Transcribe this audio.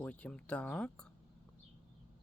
Потім так.